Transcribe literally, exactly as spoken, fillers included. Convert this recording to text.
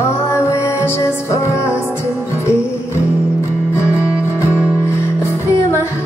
All I wish is for us to be. I feel my